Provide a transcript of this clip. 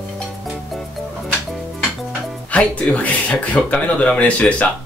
はい、というわけで104日目のドラム練習でした。